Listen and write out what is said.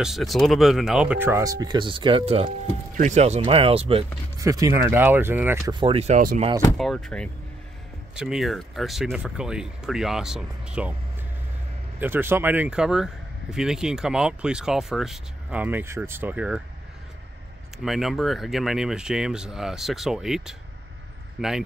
It's a little bit of an albatross because it's got 3,000 miles, but $1,500 and an extra 40,000 miles of powertrain to me are significantly pretty awesome. So if there's something I didn't cover, if you think you can come out, please call first. Make sure it's still here. My number, again, my name is James, 608-9.